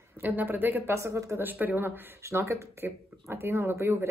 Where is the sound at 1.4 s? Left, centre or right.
Right.